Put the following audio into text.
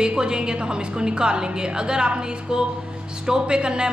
Bake हो जाएंगे तो हम इसको निकाल लेंगे। अगर आपने इसको स्टोव पे करना है।